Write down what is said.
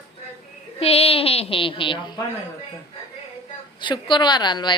ಹೇ ಹೇ ಹೇ ಹೇ. ಹಬ್ಬನ ಇವತ್ತು? ಶುಕ್ರವಾರ ಅಲ್ವಾ?